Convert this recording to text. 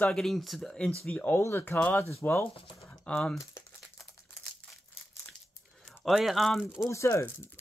Start getting into the older cars as well. Oh yeah, also,